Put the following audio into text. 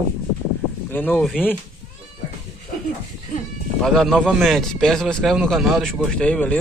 Ele é novinho. Rapaziada, novamente, peço, se inscreve no canal, deixa o gostei, beleza?